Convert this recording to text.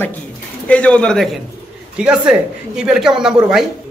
নাকি? এই যে বন্ধুরা দেখেন, ঠিক আছে, এই পেয়ার কেমন দাম পড়বে ভাই?